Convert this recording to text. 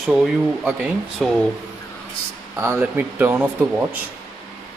Show you again. So let me turn off the watch.